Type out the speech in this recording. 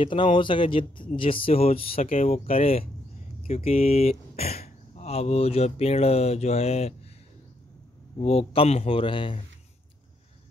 जितना हो सके जिससे हो सके वो करे, क्योंकि अब जो पेड़ जो है वो कम हो रहे हैं।